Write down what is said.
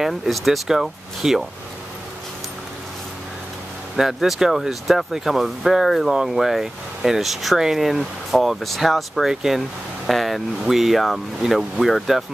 Is Disco heel. Now Disco has definitely come a very long way in his training, all of his housebreaking, and we, you know, we are definitely